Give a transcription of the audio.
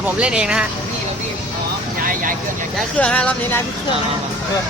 ผมเล่นเองนะฮะ นี่เรานี่อ๋อย้ายเครื่อง ย้ายเครื่องฮะรอบนี้ย้ายเครื่องนะฮะ